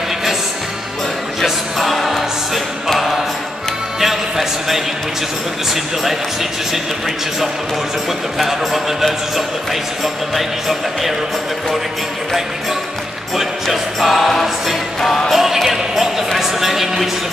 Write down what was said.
Were just passing by. Now the fascinating witches have put the scintillating stitches in the breeches of the boys, have put the powder on the noses of the faces of the ladies, of the hair of the quarter King Caractacus were just passing by. All together, what the fascinating witches have